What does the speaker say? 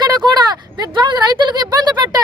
కూడా విధ్వంస రైతులకు ఇబ్బంది పెట్టే.